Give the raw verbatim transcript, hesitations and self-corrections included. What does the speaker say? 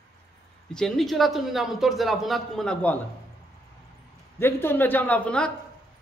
Zice, niciodată nu ne-am întors de la vânat cu mâna goală. De câte ori mergeam la vânat,